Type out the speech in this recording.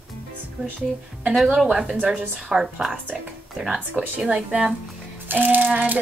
Squishy. And their little weapons are just hard plastic. They're not squishy like them. And